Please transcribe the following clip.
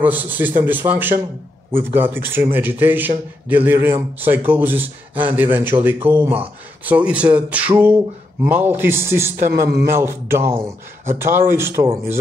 System dysfunction, we've got extreme agitation, delirium, psychosis, and eventually coma. So it's a true multi-system meltdown. A thyroid storm is